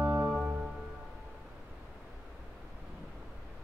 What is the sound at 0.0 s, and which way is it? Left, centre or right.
Music, right.